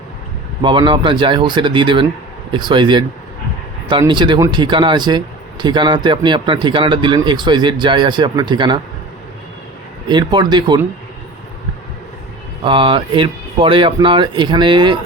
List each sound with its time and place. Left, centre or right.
0.6 s a man's voice: centre
10.1 s a man's voice: centre
12.6 s a man's voice: right